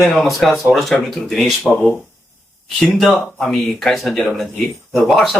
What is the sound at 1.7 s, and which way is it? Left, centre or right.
Speech, left.